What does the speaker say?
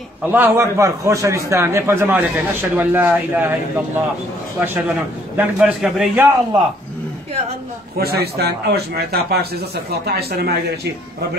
الله أكبر. خۆشەویستان لێ پەنجە مالەکەین. أشهد أن لا إله إلا الله وأشهد أن دەنگت بەرز کە برێ یا الله. يا الله. خۆشەویستان ئەوەش مایە تا پاش 13 سەر 13 سنة مای دەرەچی. رب.